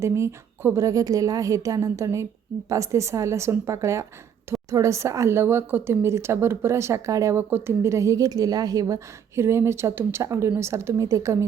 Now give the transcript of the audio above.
मी खोबरं घेतलेलं आहे. त्यानंतर 5 ते 6 लसूण पाकळ्या, थोडंसं आलं व कोथिंबीरीच्या भरपूर अशा काड्या व कोथिंबीरही घेतलेलं आहे व हिरव्या मिरच्या तुमच्या आवडीनुसार तुम्ही ते कमी.